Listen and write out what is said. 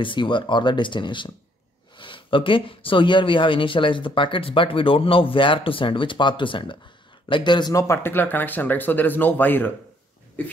Receiver or the destination. Okay, so here we have initialized the packets, but we don't know where to send, which path to send. Like there is no particular connection, right? So there is no wire. If